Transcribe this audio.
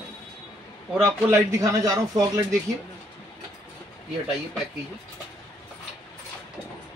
और आपको लाइट दिखाना चाह रहा हूँ, फॉग लाइट देखिए, ये हटाइए, पैक कीजिए।